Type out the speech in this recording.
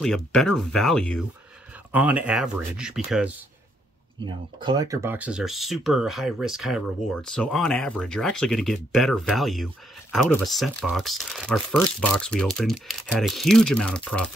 A better value on average because, you know, collector boxes are super high risk, high reward. So on average, you're actually going to get better value out of a set box. Our first box we opened had a huge amount of profit.